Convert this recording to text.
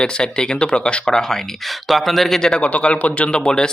Website থেকে কিন্তু প্রকাশ করা হয়নি। তো আপনাদেরকে যেটা গতকাল পর্যন্ত বলে।